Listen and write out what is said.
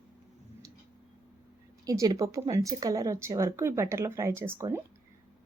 ఈ జీడిపప్పు మంచి కలర్ వచ్చే వరకు ఈ బటర్లో ఫ్రై చేసుకొని.